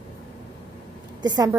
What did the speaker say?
December.